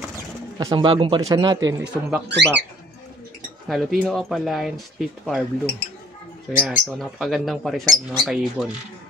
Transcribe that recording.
Tapos ang bagong parisan natin is yung back to back na Lutino Opaline Split Far Blue. So yan, so napakagandang parisan mga kaibon.